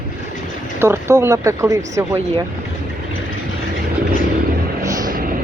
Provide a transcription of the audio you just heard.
Тортов напекли, всього є.